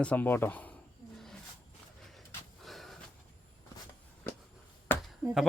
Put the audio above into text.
സംഭവം കേട്ടോ. അപ്പോൾ.